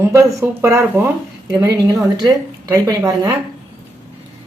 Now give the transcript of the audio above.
ரொம்ப சூப்பராக இருக்கும். இது மாதிரி நீங்களும் வந்துட்டு ட்ரை பண்ணி பாருங்கள்.